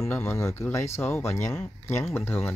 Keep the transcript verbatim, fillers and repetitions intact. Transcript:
Đó, mọi người cứ lấy số và nhắn nhắn bình thường là.